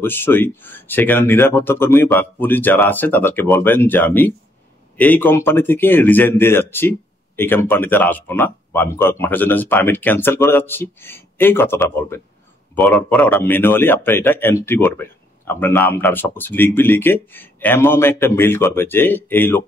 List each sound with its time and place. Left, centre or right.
0.0 s speech: centre